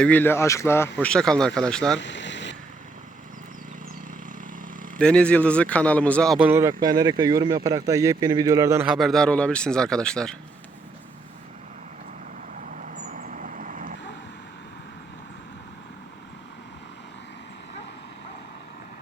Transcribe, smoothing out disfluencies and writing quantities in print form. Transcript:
Sevgiyle, aşkla hoşça kalın arkadaşlar. Deniz Yıldızı kanalımıza abone olarak, beğenerek ve yorum yaparak da yepyeni videolardan haberdar olabilirsiniz arkadaşlar.